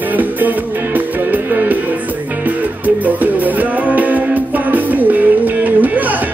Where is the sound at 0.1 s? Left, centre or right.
Right.